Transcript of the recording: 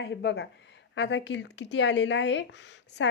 आहे. बघा आता किती आलेला आहे?